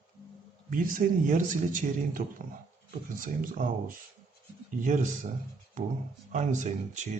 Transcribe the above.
Bir sayının yarısı ile çeyreğin toplamı. Bakın sayımız A olsun. Yarısı bu. Aynı sayının çeyreği.